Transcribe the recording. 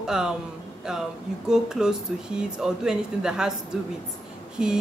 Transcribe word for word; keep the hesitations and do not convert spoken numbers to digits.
Um, um, you go close to heat or do anything that has to do with heat.